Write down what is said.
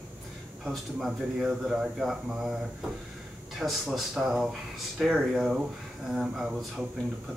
Posted my video that I got my Tesla style stereo. I was hoping to put